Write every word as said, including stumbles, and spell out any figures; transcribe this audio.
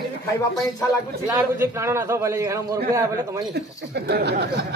ଖାଇବା ପାଇଁ ଇଚ୍ଛା ଲାଗୁଛି। ଲାଗୁଛି ପ୍ରାଣନାଥ ବୋଲେ ମୋର ବୁଆ ବୋଲେ ତମେ।